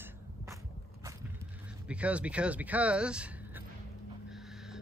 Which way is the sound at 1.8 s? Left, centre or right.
Centre.